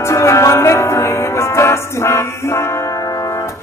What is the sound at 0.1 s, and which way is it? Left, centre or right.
Music, left.